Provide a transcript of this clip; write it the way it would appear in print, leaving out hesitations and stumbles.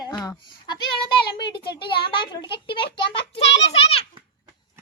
അപ്പൊ ഇവള് ബലം പിടിച്ചിട്ട് ഞാൻ ബാക്കിലോട്ട് കെട്ടി വെക്കാൻ പറ്റില്ല.